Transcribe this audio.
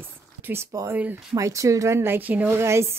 To spoil my children, like, you know, guys.